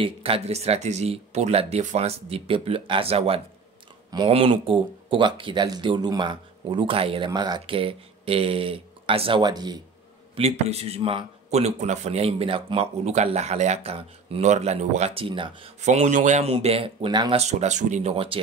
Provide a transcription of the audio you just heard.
Cadre stratégie pour la défense du peuple Azawad. Mɔgɔ minnu ko ko ka Kidali di olu ma, olu k'a yɛlɛma ka kɛ Azawad ye. Plus précisément, ko nin kunnafoniya in bɛna kuma olu ka lahalaya kan nord la nin wagati in na, fɔnkɔɲɔgɔnya mun bɛ u n'an ka sɔrɔdasiw ni ɲɔgɔn cɛ.